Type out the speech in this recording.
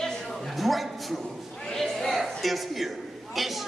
Breakthrough is here.